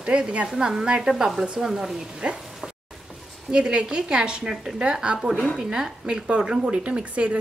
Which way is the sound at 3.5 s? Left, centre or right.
Centre.